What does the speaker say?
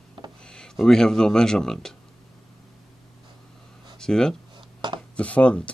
But we have no measurement. See that? The font.